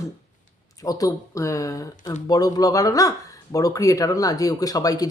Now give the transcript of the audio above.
অত বড় ব্লগারও না, বড় ক্রিয়েটারও না যে ওকে সবাইকে।